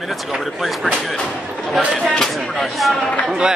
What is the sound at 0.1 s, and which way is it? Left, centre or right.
Speech, centre.